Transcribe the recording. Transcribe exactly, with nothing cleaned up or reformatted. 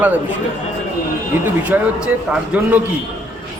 আলাদা বিষয়। কিন্তু বিষয় হচ্ছে, তার জন্য কি?